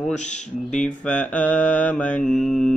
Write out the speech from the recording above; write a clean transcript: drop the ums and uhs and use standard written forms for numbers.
الرشد فآمنا.